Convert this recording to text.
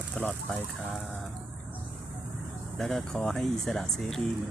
ตลอดไปครับ แล้วก็ขอให้อิสระเสรีเหมือน